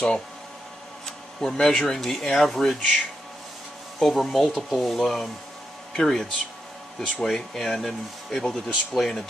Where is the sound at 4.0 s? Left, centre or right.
Centre.